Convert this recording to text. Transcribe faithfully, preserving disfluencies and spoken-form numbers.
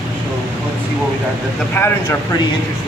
So let's see what we got. The, the patterns are pretty interesting.